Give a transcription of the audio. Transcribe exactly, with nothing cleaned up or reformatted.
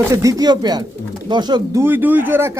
হচ্ছে দ্বিতীয় পেয়ার। দর্শক, দুই দুই জোড়া।